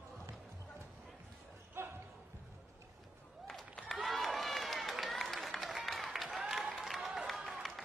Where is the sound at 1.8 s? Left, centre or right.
Right.